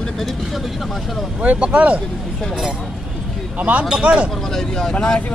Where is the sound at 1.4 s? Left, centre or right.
Right.